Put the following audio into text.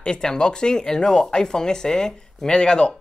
Este unboxing, el nuevo iPhone SE, me ha llegado.